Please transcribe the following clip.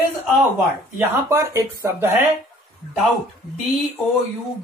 Is a word, यहां पर एक शब्द है डाउट, DOUBT।